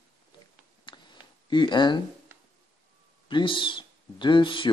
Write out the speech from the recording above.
Un plus 2 sur.